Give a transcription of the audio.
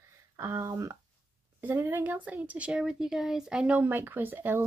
Is there anything else I need to share with you guys? I know Mike was ill.